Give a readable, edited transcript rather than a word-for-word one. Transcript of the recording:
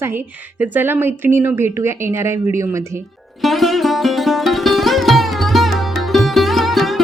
आहे. तर चला मैत्रिणींनो, भेटूया येणाऱ्या व्हिडिओमध्ये.